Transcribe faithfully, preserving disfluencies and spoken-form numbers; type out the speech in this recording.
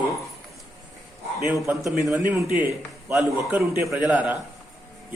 మేము పంతొమ్మిది మంది ఉంటే వాళ్ళు ఒక్కరుంటే ప్రజలారా.